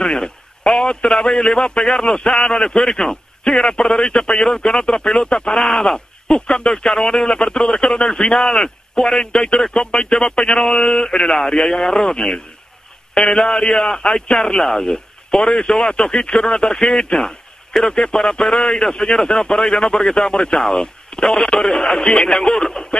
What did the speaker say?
Otra vez le va a pegar Lozano al esférico. Sigue por derecha Peñarol con otra pelota parada. Buscando el carbonero, la apertura del juego en el final. 43-20 va Peñarol en el área y agarrones. En el área hay charlas. Por eso va Stojic con una tarjeta. Creo que es para Pereira, señora, no Pereira, no porque estaba molestado. Vamos a ver aquí. Bentancur.